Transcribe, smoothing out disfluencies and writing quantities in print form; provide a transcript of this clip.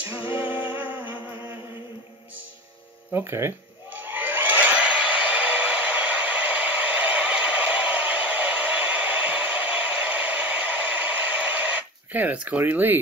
Okay. Okay, that's Kodi Lee.